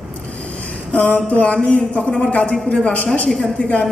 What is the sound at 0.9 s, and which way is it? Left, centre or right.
A man's voice, left.